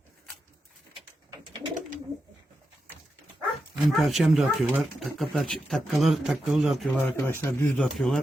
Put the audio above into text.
Ön perçem de atıyorlar. Takkalı da atıyorlar arkadaşlar. Düz de atıyorlar.